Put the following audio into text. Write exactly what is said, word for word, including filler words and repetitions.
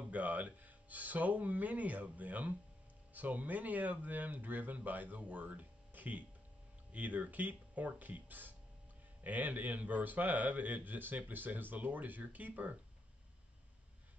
God, so many of them, so many of them driven by the word keep. Either keep or keeps. And in verse five, it just simply says, the Lord is your keeper.